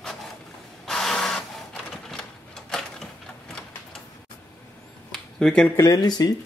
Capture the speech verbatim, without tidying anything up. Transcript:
So we can clearly see.